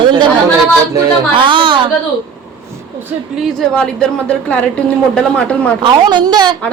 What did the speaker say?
మనం అనుకుంటాం, అలా జరగదు. ప్లీజ్, వాళ్ళిద్దరి మధ్యలో క్లారిటీ ఉంది, మొడ్డల మాటలు మాట్లాడు. అవును ఉందే.